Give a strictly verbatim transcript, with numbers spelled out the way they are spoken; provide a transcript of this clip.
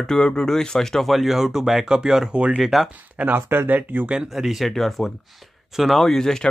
What you have to do is, first of all, you have to back up your whole data, and after that you can reset your phone. So now you just have